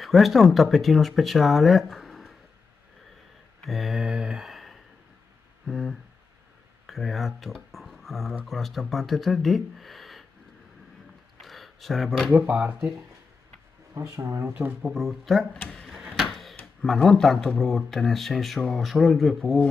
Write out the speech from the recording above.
Questo è un tappetino speciale creato con la stampante 3D. Sarebbero due parti, però sono venute un po' brutte, ma non tanto brutte, nel senso solo in due punti.